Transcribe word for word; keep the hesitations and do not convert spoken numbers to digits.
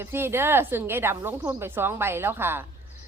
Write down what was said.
FC เด้อซึ่งยายดำลงทุนไปสองใบแล้วค่ะ